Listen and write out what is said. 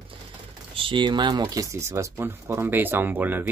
Și mai am o chestie să vă spun, porumbei s-au îmbolnăvit.